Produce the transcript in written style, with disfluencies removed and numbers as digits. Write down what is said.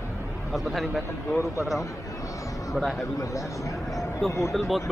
और पता नहीं मैं कमज़ोर पड़ रहा हूँ, बड़ा हैवी लग रहा है। तो होटल बहुत।